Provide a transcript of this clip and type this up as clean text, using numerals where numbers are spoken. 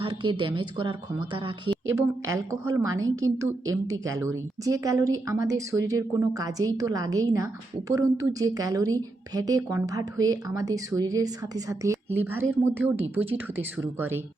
লিভারকে damage করার ক্ষমতা রাখে এবং অ্যালকোহল মানেই কিন্তু এমটি ক্যালোরি। যে ক্যালোরি আমাদের শরীরের কোনো কাজেই তো লাগেই না, উপরন্তু যে ক্যালোরি ফ্যাটে কনভার্ট হয়ে আমাদের শরীরের সাথে সাথে লিভারের মধ্যেও ডিপোজিট হতে শুরু করে।